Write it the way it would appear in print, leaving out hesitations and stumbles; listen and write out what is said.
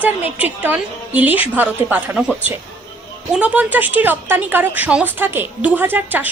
Metric ton ইলিশ ভারতে পাঠানো হচ্ছে। 49টি রপ্তানিকারক সংস্থাকে 2400।